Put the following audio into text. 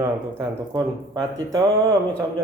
น้องทุกท่านทุกคน ปาติโต มีความ